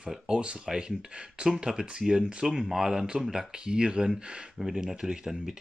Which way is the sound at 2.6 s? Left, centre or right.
Centre.